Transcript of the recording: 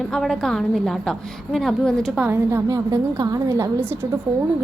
അവിടെ കാണുന്നില്ല കേട്ടോ. അങ്ങനെ അഭി വന്നിട്ട് പറയുന്നുണ്ട്, അമ്മ അവിടെ ഒന്നും കാണുന്നില്ല, വിളിച്ചിട്ടിട്ട് ഫോണും.